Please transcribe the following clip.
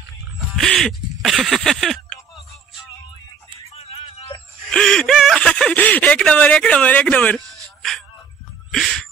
एक नंबर, एक नंबर, एक नंबर.